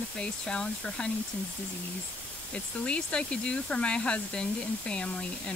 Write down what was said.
The Face Challenge for Huntington's disease. It's the least I could do for my husband and family in